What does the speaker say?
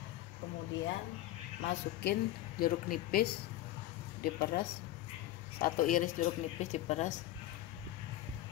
Kemudian masukin jeruk nipis diperas, satu iris jeruk nipis diperas.